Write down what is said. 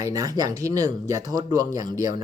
นะ อย่างที่หนึ่งอย่าโทษดวงอย่างเดียวนะ